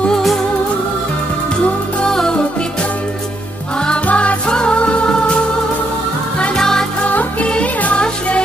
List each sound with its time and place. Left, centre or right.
2.0 s music: centre
3.8 s music: left
6.4 s music: centre
7.0 s music: left